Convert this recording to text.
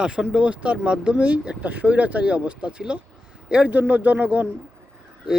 শাসন ব্যবস্থার মাধ্যমেই একটা স্বৈরাচারী অবস্থা ছিল। এর জন্য জনগণ।